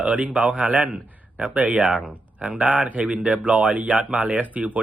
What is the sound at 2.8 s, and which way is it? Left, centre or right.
A man's voice, right.